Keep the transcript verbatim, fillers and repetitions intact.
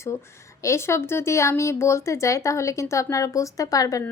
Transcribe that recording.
এইসব যদি আমি বলতে যাই তাহলে কিন্তু আপনারা বুঝতে পারবেন না।